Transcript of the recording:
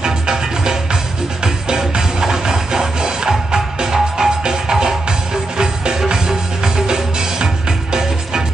(no speech)